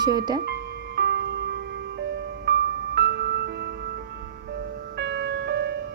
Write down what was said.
এটা।